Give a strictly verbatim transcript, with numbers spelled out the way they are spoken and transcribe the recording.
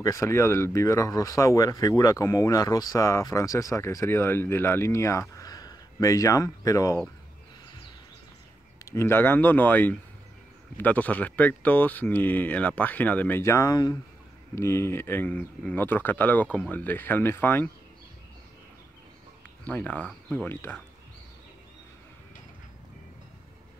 Que salía del vivero Rosauer figura como una rosa francesa que sería de la línea Meilland, pero indagando no hay datos al respecto, ni en la página de Meilland, ni en, en otros catálogos como el de Help Me Find. No hay nada, muy bonita.